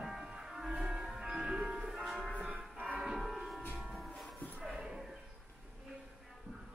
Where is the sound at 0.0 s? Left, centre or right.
Centre.